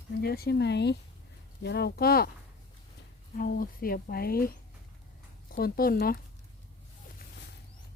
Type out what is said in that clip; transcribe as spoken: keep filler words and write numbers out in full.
มันเยอะใช่ไหม เดี๋ยวเราก็ เอาเสียบไว้ โคนต้นเนาะ